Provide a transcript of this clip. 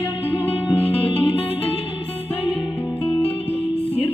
О том, что биться не устает.